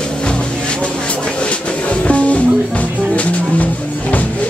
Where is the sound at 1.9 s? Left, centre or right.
Left.